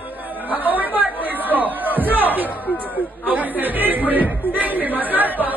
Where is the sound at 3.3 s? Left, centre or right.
Right.